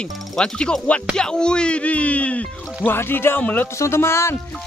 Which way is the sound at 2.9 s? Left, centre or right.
Left.